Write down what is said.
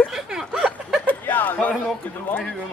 Har du nok blod i huet?